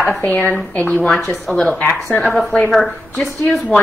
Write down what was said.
A fan and you want just a little accent of a flavor, just use 1